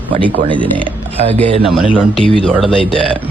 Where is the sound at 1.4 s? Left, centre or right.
Centre.